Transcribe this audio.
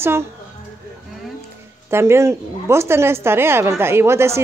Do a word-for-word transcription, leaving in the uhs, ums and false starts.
También vos tenés tarea, ¿verdad? Y vos decís.